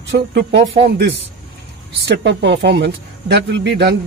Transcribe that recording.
So to perform this step-up performance, that will be done.